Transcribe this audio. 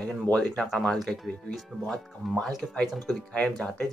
Dragon ball इतना कमाल का क्यों है? क्योंकि इसमें बहुत कमाल के फाइट्स हमको दिखाए जाते हैं।